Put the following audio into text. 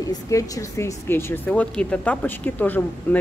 И скетчерсы, и скетчерсы. Вот какие-то тапочки тоже,